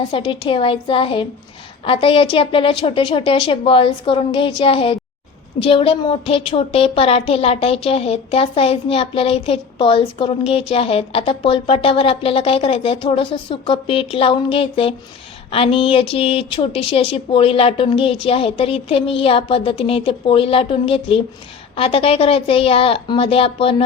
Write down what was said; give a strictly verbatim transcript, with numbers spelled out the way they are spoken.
साठी ठेवायचं आहे. आता याची आपल्याला छोटे छोटे असे बॉल्स करून घ्यायचे आहेत. जेवढे मोठे छोटे पराठे लाटायचे आहेत त्या साईजने आपल्याला इथे बॉल्स करून घ्यायचे आहेत. आता पोलपाटावर आपल्याला काय करायचं आहे, थोडंसं सुकं पीठ लावून घ्यायचं आहे आणि याची छोटीशी अशी पोळी लाटून घ्यायची आहे. तर इथे मी या पद्धतीने इथे पोळी लाटून घेतली. आता काय करायचं आहे, यामध्ये आपण.